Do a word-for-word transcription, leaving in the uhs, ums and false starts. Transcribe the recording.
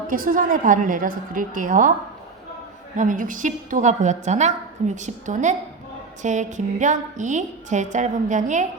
이렇게 수선의 발을 내려서 그릴게요. 그러면 육십 도가 보였잖아? 그럼 육십 도는 제일 긴 변 이, 제일 짧은 변 일,